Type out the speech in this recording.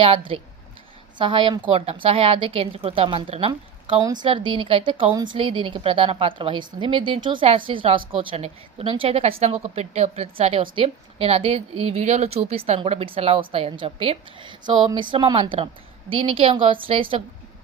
సహ్యాద్రి సహాయం కోరటం, సహ్యాద్రి కేంద్రీకృత మంత్రణం. కౌన్సిలర్ దీనికైతే కౌన్సిలీ దీనికి ప్రధాన పాత్ర వహిస్తుంది. మీరు దీన్ని చూసి యాస్టీస్ రాసుకోవచ్చండి. దీని నుంచి అయితే ఖచ్చితంగా ఒక బిట్ ప్రతిసారి వస్తుంది. నేను అదే ఈ వీడియోలో చూపిస్తాను కూడా బిట్స్ ఎలా వస్తాయి అని చెప్పి. సో మిశ్రమ మంత్రం దీనికి ఒక శ్రేష్ఠ.